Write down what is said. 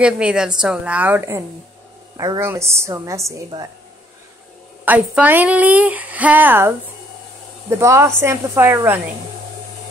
Forgive me that it's so loud and my room is so messy, but I finally have the Boss amplifier running.